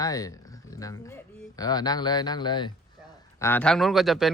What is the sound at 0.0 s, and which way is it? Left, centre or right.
Speech, centre.